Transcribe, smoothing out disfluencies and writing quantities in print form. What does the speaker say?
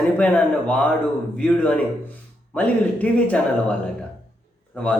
చనిపోయిన వాడు వీడు అని మళ్ళీ వీళ్ళు టీవీ ఛానల్ వాళ్ళట. వాళ్ళు.